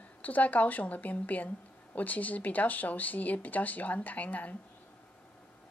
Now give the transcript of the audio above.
住在高雄的边边，我其实比较熟悉，也比较喜欢台南。